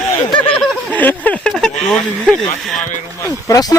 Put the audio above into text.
પાછું આવે રૂમાલ. પ્રશ્ન.